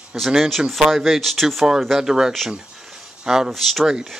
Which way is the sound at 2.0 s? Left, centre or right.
Centre.